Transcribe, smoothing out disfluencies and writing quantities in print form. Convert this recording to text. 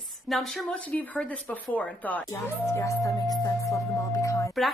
Now, I'm sure most of you have heard this before and thought, yes, yes, that makes sense, love them all, be kind. But